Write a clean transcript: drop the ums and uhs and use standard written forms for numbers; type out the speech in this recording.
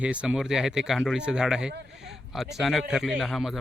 हे समोर जे आहे ते कांडोळीचं झाड आहे. अचानक ठरलेला हा माझा.